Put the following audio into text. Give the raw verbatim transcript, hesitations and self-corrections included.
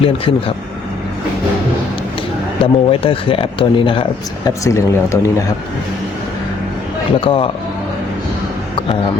เลื่อนขึ้นครับ Thermometer คือแอปตัวนี้นะครับ แอปสีเหลืองๆตัวนี้นะครับ แล้วก็ อ่า